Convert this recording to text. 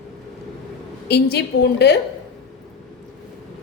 இஞ்சி பூண்டு.